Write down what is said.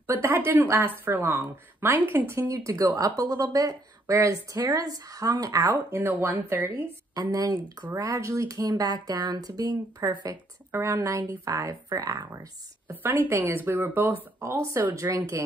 But that didn't last for long. Mine continued to go up a little bit, whereas Tara's hung out in the 130s and then gradually came back down to being perfect around 95 for hours. The funny thing is we were both also drinking.